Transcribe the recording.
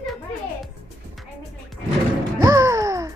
I make like that.